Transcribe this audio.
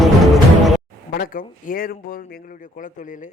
வணக்கம். ஏறும் போதும் எங்களுடைய குலத்தொழில்.